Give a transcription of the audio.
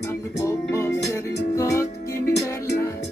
I'm the poor boy setting the course to give me better life.